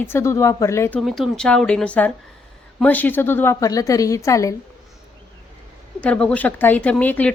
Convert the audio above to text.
दूध वापरलं आहे, तुम्ही तुमच्या आवडीनुसार म्हशीचं दूध वापरलं तरीही चालेल. तर बघू शकता, इथे मी 1 लिटर.